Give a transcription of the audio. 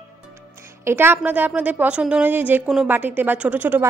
এটা আপনাদের আপনাদের পছন্দ অনুযায়ী যে কোনো বাটিতে বা ছোটো ছোটো।